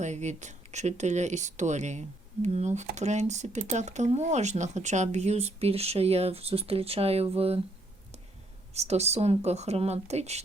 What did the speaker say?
Від вчителя історії. Ну, в принципі, так то можна, хоча аб'юз більше я зустрічаю в стосунках романтичних.